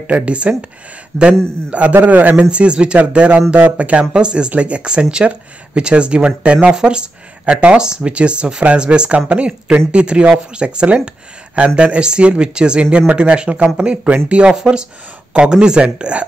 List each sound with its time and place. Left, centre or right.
0.0 s a man's voice: right
2.5 s speech: right
14.5 s speech: centre